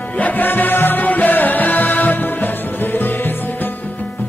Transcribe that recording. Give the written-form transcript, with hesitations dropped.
ياك أنا مولاك ولا غير اسمك.